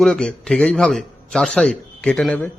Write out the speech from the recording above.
গুলোকে ঠিক এইভাবে চার সাইড কেটে নেবে।